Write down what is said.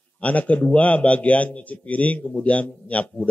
Anak kedua bagian nyuci piring, kemudian nyapu.